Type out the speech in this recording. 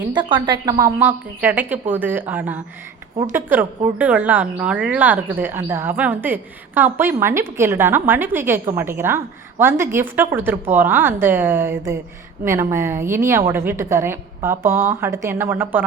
எந்த கான்ட்ராக்ட் நம்ம அம்மாவுக்கு கிடைக்க போகுது? ஆனால் கொடுக்குற குடுவெல்லாம் நல்லா இருக்குது. அந்த அவன் வந்து போய் மன்னிப்பு கேளுடானா மன்னிப்பு கேட்க மாட்டேங்கிறான். வந்து கிஃப்ட்டை கொடுத்துட்டு போகிறான். அந்த இது நம்ம இனியாவோட வீட்டுக்காரன். பார்ப்போம் அடுத்து என்ன பண்ண போகிறான்.